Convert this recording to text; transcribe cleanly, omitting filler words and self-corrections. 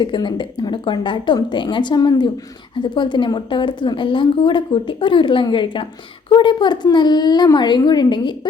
നിൽക്കുന്നുണ്ട്. നമ്മുടെ കൊണ്ടാട്ടവും തേങ്ങാ ചമ്മന്തിയും അതുപോലെ തന്നെ മുട്ട വറുത്തതും എല്ലാം കൂടെ കൂട്ടി ഒരു ഉരുളൻ കഴിക്കണം. കൂടെ പുറത്ത് നല്ല മഴയും കൂടി ഉണ്ടെങ്കിൽ.